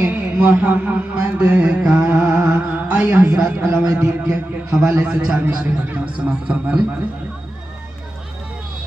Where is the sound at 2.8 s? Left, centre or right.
Centre.